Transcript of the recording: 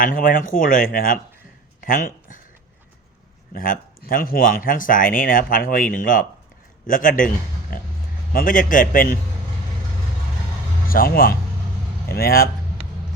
พันเข้าไปทั้งคู่เลยนะครับ ทั้ง นะครับ ทั้งห่วงทั้งสายนี้นะครับ พันเข้าไปอีกหนึ่งรอบ แล้วก็ดึง มันก็จะเกิดเป็น สองห่วง เห็นไหมครับ